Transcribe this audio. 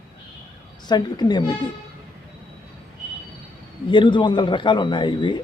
Scientific name ఇది. 800 రకాలు ఉన్నాయి ఇవి.